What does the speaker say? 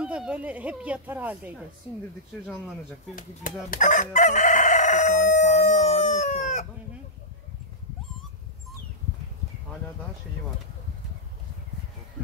Böyle hep yatar haldeydi. Yani sindirdikçe canlanacak. Bir güzel bir kaka yaparsa karnı ağrıyor şu anda. Hala daha şeyi var.